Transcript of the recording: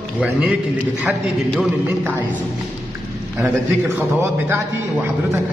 وعينيك اللي بتحدد اللون اللي انت عايزه. أنا بديك الخطوات بتاعتي وحضرتك.